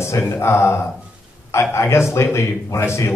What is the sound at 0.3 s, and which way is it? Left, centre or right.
A man's voice, left.